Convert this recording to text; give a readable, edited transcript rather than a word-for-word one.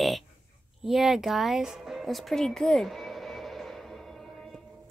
Yeah, guys, that's pretty good.